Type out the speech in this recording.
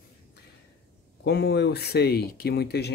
Como eu sei que muita gente